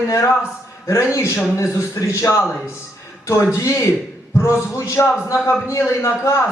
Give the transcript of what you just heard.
Не раз раніше вони зустрічались. Тоді прозвучав знахабнілий наказ.